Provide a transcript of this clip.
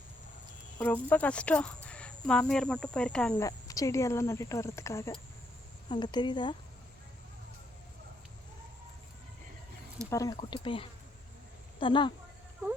ரொம்ப கஷ்டம். மாமியார் மட்டும் போயிருக்காங்க செடியெல்லாம் நட்டுட்டு வர்றதுக்காக. அங்கே தெரியுதா? இங்க பாருங்க குட்டி பையன் தானா.